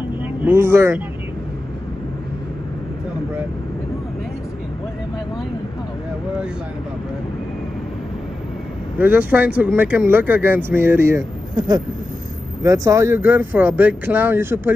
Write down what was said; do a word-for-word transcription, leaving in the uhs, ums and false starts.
Loser. Tell him, Brett. I know I'm asking. What am I lying about? Yeah, what are you lying about, Brett? You're just trying to make him look against me, idiot. That's all you're good for, a big clown. You should put